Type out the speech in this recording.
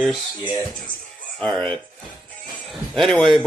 Yeah. Alright. Anyway,